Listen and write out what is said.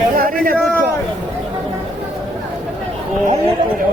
હરીને પૂછજો.